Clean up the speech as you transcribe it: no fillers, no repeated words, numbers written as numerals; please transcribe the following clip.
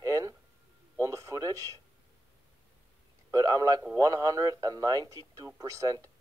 In on the footage, but I'm like 192%